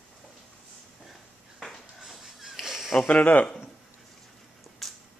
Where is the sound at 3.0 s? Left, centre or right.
Left.